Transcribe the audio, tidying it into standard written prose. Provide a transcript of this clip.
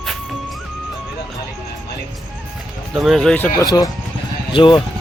તમે જોઈ શકો છો, જુઓ.